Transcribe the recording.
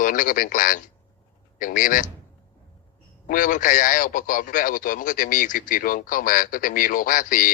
ลแล้วก็เป็นกลาง อย่างนี้นะ เมื่อมันขยายออกประกอบด้วยอกุศลมันก็จะมีอีก14ดวงเข้ามา ก็จะมีโลภะ4